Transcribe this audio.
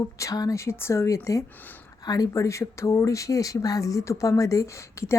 खूप छान अशी चव येते. आणि बडीशेप थोडीशी अशी भाजली तुपामध्ये की त्या.